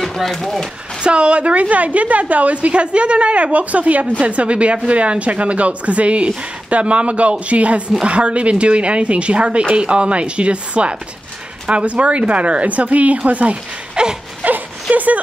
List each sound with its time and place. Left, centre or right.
0.0 s speech: centre
1.0 s a woman's voice: right
14.4 s a sound: right